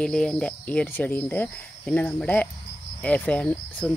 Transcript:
ഈ ഒരു ചെടിയുണ്ട്. പിന്നെ നമ്മുടെ ഫേൺ.